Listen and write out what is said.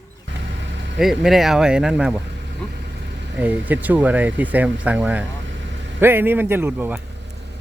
เอ้ยไม่ได้เอาไอ้นั่นมาบ่ ไอ้เช็ดชู่อะไรที่แซมสั่งมา เฮ้ยไอ้นี่มันจะหลุดบ่วะ?